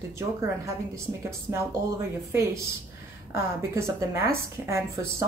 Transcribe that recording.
The Joker and having this makeup smell all over your face because of the mask. And for some